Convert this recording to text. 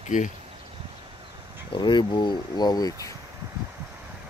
Рибу ловить.